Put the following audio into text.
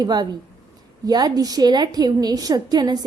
ठेवावी. या दिशेला ठेवणे शक्य नसेल.